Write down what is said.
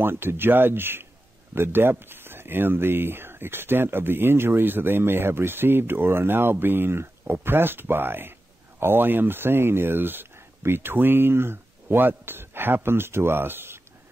Want to judge the depth and the extent of the injuries that they may have received or are now being oppressed by. All I am saying is, between what happens to us